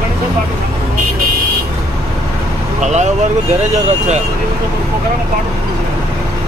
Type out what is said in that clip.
फ्लाइओभरको धेरै जरुरत छ। पोखरामा बाटो।